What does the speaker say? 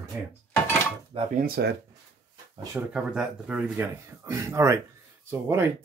Hands. That being said, I should have covered that at the very beginning. All right, so what I